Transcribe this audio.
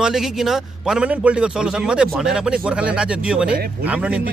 नलेखिकन permanent political solution मात्रै भनेर पनि गोर्खाल्यान्ड राज्य दियो भने हाम्रो निम्ति।